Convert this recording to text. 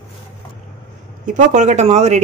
இப்போ கொழுக்கட்டை மாவு ரெடி.